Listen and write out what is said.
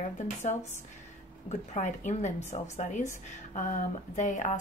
Of themselves, good pride in themselves, that is. They are